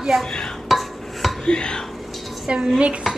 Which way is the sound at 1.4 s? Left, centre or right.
Left.